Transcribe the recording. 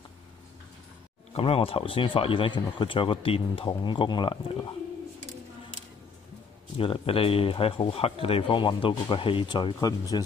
咁咧，我頭先發現咧，原來佢仲有個電筒功能嘅啦，要嚟俾你喺好黑嘅地方揾到嗰個氣嘴，佢唔算。